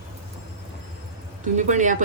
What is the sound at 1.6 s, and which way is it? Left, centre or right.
Speech, right.